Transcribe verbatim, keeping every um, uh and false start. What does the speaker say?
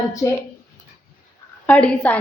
दुपारचे अडीच.